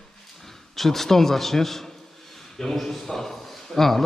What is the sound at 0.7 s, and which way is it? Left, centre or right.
A man's voice, centre.